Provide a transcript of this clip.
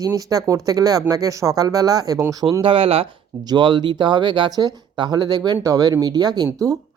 জিনিসটা করতে গেলে আপনাকে সকালবেলা এবং সন্ধ্যাবেলা জল দিতে হবে গাছে, তাহলে দেখবেন টবের মিডিয়া কিন্তু।